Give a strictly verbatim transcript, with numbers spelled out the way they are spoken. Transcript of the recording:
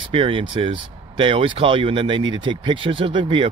Experiences, they always call you and then they need to take pictures of the vehicle.